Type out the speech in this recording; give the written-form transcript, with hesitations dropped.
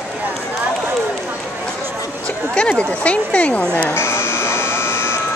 We kind of did the same thing on that.